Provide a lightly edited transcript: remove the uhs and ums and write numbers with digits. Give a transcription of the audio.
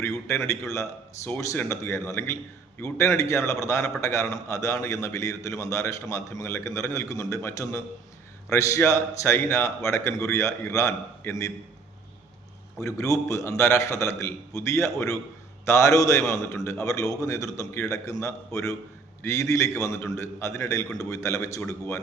ഒരു U-turn അടിക്കുള്ള source കണ്ടെത്തുകയായിരുന്നു. അല്ലെങ്കിൽ യൂടേൺ അടിക്കാനുള്ള പ്രധാനപ്പെട്ട കാരണം അതാണ് എന്ന വിലയിരുത്തലും അന്താരാഷ്ട്ര മാധ്യമങ്ങളിലൊക്കെ നിറഞ്ഞു നിൽക്കുന്നുണ്ട്. മറ്റൊന്ന്, റഷ്യ, ചൈന, വടക്കൻ കൊറിയ, ഇറാൻ എന്നീ ഒരു ഗ്രൂപ്പ് അന്താരാഷ്ട്ര തലത്തിൽ പുതിയ ഒരു താരോദയം വന്നിട്ടുണ്ട്. അവർ ലോക നേതൃത്വം കീഴടക്കുന്ന ഒരു രീതിയിലേക്ക് വന്നിട്ടുണ്ട്. അതിനിടയിൽ കൊണ്ടുപോയി തലവെച്ചു കൊടുക്കുവാൻ.